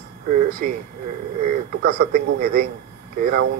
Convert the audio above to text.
Sí, En tu casa tengo un Edén, que era un